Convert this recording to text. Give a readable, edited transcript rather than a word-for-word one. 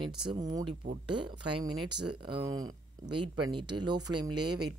Minutes மூடி போட்டு 5 minutes wait பண்ணிவிட்டு லோ ஃப்ளேம்லேயே வெயிட்.